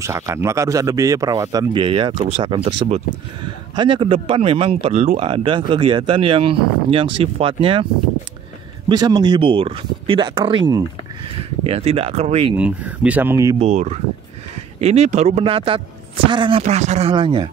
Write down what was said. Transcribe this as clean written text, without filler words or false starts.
Kerusakan, maka harus ada biaya perawatan, biaya kerusakan tersebut. Hanya ke depan memang perlu ada kegiatan yang sifatnya bisa menghibur, tidak kering, ya, tidak kering, bisa menghibur. Ini baru menata sarana prasarananya.